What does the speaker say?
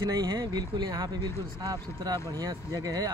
नहीं है, बिल्कुल यहाँ पे बिल्कुल साफ सुथरा बढ़िया जगह है।